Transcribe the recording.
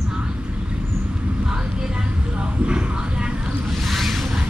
Hỏi kia đang lộn hỏi ra nữa, hỏi.